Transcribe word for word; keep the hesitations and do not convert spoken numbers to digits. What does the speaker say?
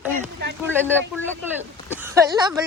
புல் இந்த புல்லுக்குள்ள எல்லாம்.